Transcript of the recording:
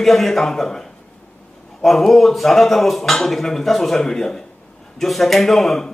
Media भी ये काम कर रहे हैं और वो ज़्यादातर वो हमको देखने मिलता है सोशल मीडिया में, जो सेकेंडों में।